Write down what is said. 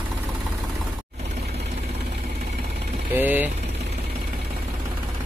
Oke.